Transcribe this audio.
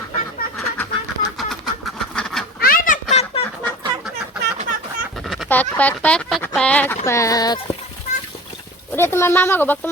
পাক পাক পাক পাক পাক পাক। ওটা তোমার মামা গো বাক।